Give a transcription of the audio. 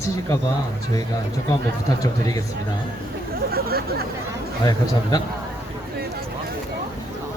치실까봐 저희가 조금 한번 부탁 좀 드리겠습니다. 아, 예, 감사합니다.